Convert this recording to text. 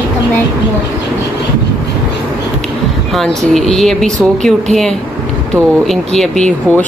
Comment box में। हाँ जी, ये अभी सो के उठे हैं तो इनकी अभी होश।